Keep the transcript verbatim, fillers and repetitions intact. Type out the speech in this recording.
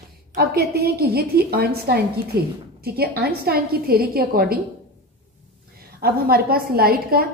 अब कहते हैं कि ये थी आइंस्टाइन की थ्योरी, ठीक है। आइंस्टाइन की थ्योरी के अकॉर्डिंग अब हमारे पास लाइट का।